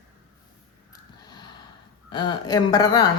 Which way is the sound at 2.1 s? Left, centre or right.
Centre.